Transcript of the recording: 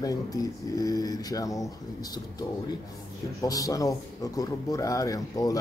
Eventi diciamo istruttori che possano corroborare un po'